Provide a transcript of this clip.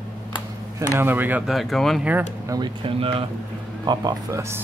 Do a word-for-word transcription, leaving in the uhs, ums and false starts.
Okay, now that we got that going here, now we can uh, pop off this.